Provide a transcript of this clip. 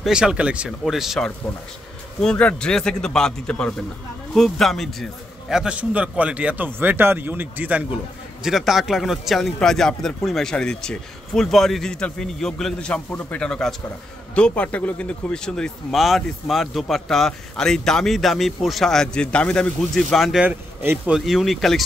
Special collection, ওরে সর্বনাশ, কোনোটা ড্রেসে কিন্তু বাদ দিতে পারবেন না। খুব দামি ড্রেস, এত সুন্দর কোয়ালিটি, এত বেটার ইউনিক ডিজাইনগুলো, যেটা তাক লাগানো চ্যালেঞ্জিং প্রাইজে আপনাদের পূর্ণিমায় শাড়ি দিচ্ছে। Full body digital print, ইয়োগগুলো কিন্তু সম্পূর্ণ পেটানো কাজ করা। দোপাট্টাগুলো কিন্তু খুবই সুন্দর স্মার্ট স্মার্ট দোপাট্টা। আর এই দামি দামি পোশাক, যে দামি দামি গুলজি ব্র্যান্ডের এই ইউনিক কালেকশন।